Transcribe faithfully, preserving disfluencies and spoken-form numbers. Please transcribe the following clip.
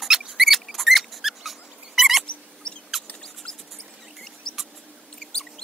(no speech)